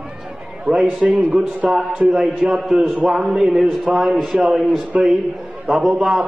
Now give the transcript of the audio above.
Racing, good start to they jumped as one in his time showing speed. Bubble Bath.